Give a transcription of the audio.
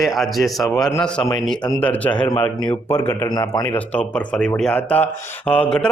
આજે સવારના સમયની અંદર જાહેર માર્ગની ઉપર ગટરના પાણી રસ્તા ઉપર ફરી વળ્યા હતા. ગટર.